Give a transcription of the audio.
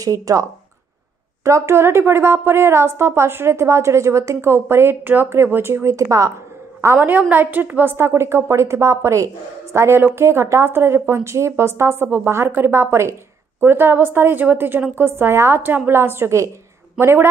ଟ୍ରକ୍ଟି ଓଲଟି ପଡ଼ିବା ପରେ ରାସ୍ତା ପାର୍ଶ୍ୱରେ ଥିବା ଜଣେ ଯୁବତୀଙ୍କ ଉପରେ ଟ୍ରକ୍ରେ ବୋଝେଇ ହୋଇଥିବା ଆମୋନିୟମ ନାଇଟ୍ରେଟ୍ ବସ୍ତାଗୁଡ଼ିକ ପଡ଼ିଥିବା ପରେ ସ୍ଥାନୀୟ ଲୋକେ ଘଟଣାସ୍ଥଳରେ ପହଞ୍ଚି ବସ୍ତା ସବୁ ବାହାର କରିବା ପରେ ଗୁରୁତର ଅବସ୍ଥାରେ ଯୁବତୀ ଜଣଙ୍କୁ 108 ଆମ୍ବୁଲାନ୍ସ ଯୋଗେ ମୁନିଗୁଡ଼ା।